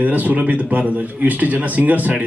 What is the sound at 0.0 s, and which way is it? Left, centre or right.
Speech, right.